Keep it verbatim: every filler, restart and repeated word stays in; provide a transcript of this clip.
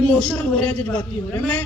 ایموشنل ہو رہیا، جذباتی ہو رہیا۔ میں۔